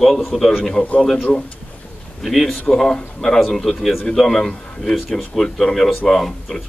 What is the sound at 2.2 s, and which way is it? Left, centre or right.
A man's voice, centre.